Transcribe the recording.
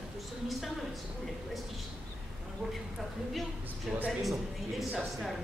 То есть он не становится более пластичным. Он, в общем, как любил широколиственные леса старые.